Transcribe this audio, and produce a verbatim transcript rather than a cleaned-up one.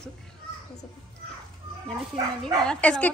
Ya le hicieron. Es que.